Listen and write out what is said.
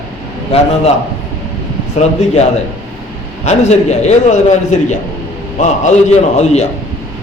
കാരണം എന്താ? ശ്രദ്ധിക്കാതെ അനുസരിക്കുക. ഏതും അതിനും അനുസരിക്കാം. അത് ചെയ്യണോ, അത് ചെയ്യാം.